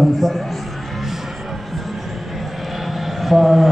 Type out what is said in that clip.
Fire.